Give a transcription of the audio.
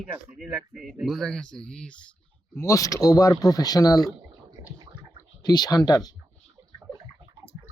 ঠিক আছে, রিল্যাক্স। বোঝা গেছে, he is most over professional fish hunter.